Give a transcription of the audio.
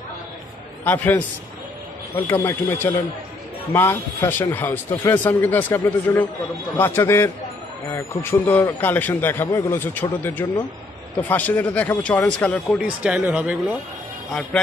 Hi friends, welcome back to my channel Maa fashion house. তো friends, আমি কিন্তু আজকে আপনাদের জন্য বাচ্চাদের খুব সুন্দর কালেকশন দেখাবো। এগুলো হচ্ছে ছোটদের জন্য। তো ফার্স্টে যেটা দেখাবো হচ্ছে অরেঞ্জ কালার, কোটি স্টাইলের হবে এগুলো। আর